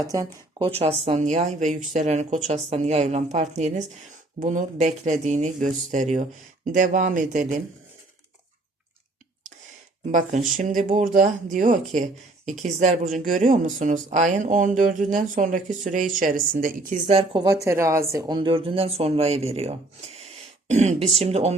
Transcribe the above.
Zaten Koç Aslan Yay ve yükseleni Koç Aslan Yay olan partneriniz bunu beklediğini gösteriyor. Devam edelim. Bakın şimdi burada diyor ki İkizler Burcu, görüyor musunuz? Ayın 14'ünden sonraki süre içerisinde İkizler Kova Terazi 14'ünden sonrayı veriyor. Biz şimdi